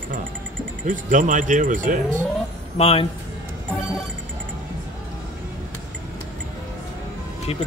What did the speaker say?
Huh. Whose dumb idea was this? Mine. Cheap.